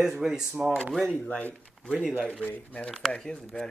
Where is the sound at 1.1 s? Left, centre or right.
Left.